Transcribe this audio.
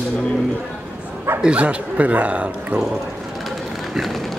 Esasperato.